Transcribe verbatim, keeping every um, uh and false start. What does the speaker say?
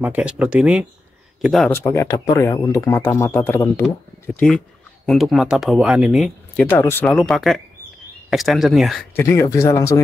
Pakai seperti ini, kita harus pakai adaptor ya untuk mata-mata tertentu. Jadi untuk mata bawaan ini kita harus selalu pakai extensionnya. Jadi nggak bisa langsung.